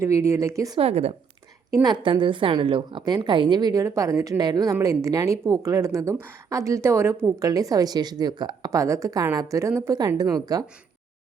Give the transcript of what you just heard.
വീഡിയോയിലേക്ക് സ്വാഗതം. ഇന്ന് അത്തം ദിവസമാണല്ലോ. അപ്പോൾ ഞാൻ കഴിഞ്ഞ വീഡിയോയിൽ പറഞ്ഞിട്ടുണ്ടായിരുന്നു നമ്മൾ എന്തിനാണ് ഈ പൂക്കൾ ഇടുന്നതും അതിലത്തെ ഓരോ പൂക്കളുടെയും സവിശേഷതയൊക്കെ. അപ്പോൾ അതൊക്കെ കാണാത്തവരൊന്ന് പോയി കണ്ടു നോക്കുക.